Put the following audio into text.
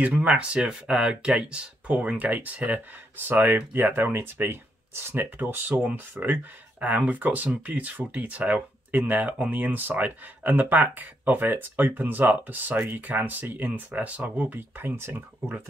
These massive gates, pouring gates here. So yeah, they'll need to be snipped or sawn through. And we've got some beautiful detail in there on the inside, and the back of it opens up so you can see into there. So I will be painting all of the